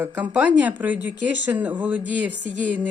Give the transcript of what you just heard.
Компанія ProEducation володіє всією.